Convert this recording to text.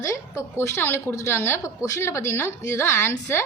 இப்போ கொஷின் அவங்களே கொடுத்துட்டாங்க. இப்போ கொஷினில் பார்த்தீங்கன்னா இதுதான் ஆன்சர்.